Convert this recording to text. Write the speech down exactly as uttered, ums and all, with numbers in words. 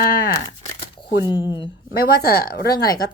คุณไม่ว่าจะเรื่องอะไรก็